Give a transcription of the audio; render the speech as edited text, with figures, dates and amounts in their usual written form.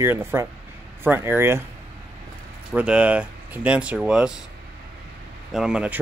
Here in the front area where the condenser was. Then I'm going to